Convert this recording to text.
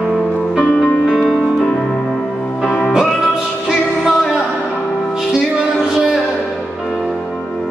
Wolności moja, śniłem, że.